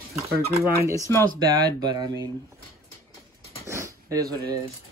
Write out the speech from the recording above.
Perfect Rewind. It smells bad, but I mean, it is what it is.